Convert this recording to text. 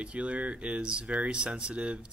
Particular is very sensitive.